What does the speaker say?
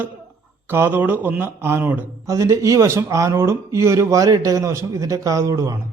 Cathode, ഒന്ന് anode. അതിൻ്റെ ഈ വശം ആനോഡും ഈ ഒരു വര ഇട്ടേക്കുന്ന വശം ഇതിൻ്റെ കാഥോഡുമാണ്.